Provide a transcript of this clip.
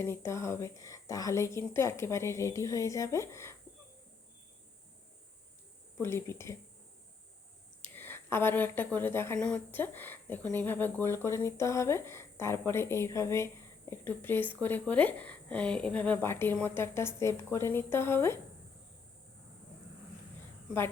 নিতে হবে, তাহলেই কিন্তু একেবারে রেডি হয়ে যাবে পুলি পিঠে। আবারও একটা করে দেখানো হচ্ছে। দেখুন, এইভাবে গোল করে নিতে হবে। তারপরে এইভাবে একটু প্রেস করে করে এভাবে বাটির মতো একটা শেপ করে নিতে হবে।